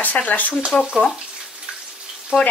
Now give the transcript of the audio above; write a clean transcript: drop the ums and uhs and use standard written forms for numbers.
Pasarlas un poco por